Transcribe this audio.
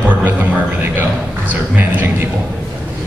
Board with them wherever they go, because they're managing people.